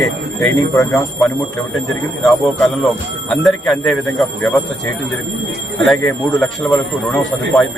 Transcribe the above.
Training programmes, పనిముట్లు ఇవ్వడం జరిగింది. రాబో కాలంలో అందరికీ అందే విధంగా ఒక వ్యవస్థ చేయడం జరుగుతుంది. అలాగే 3 లక్షల వరకు రుణం సదుపాయం.